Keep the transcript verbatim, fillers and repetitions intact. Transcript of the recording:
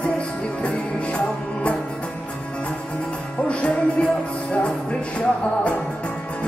Здесь ни при чем, уже не бьется в плечах.